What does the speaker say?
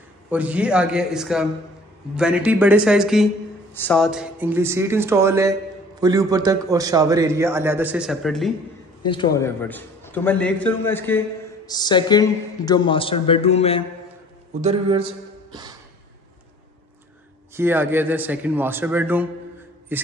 और ये आ गया इसका वैनिटी बड़े साइज़ की, साथ English seat install है फुली ऊपर तक, और शावर एरिया अलहदा से सेपरेटली इंस्टॉल है व्यूअर्स। तो मैं लेके चलूँगा इसके सेकंड जो मास्टर बेडरूम है उधर व्यूअर्स। ये आ गया इधर second master bedroom.